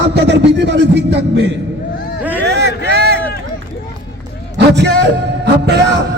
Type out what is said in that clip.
তাদের বিধি বাড়ি ঠিক থাকবে। আজকে আপনারা।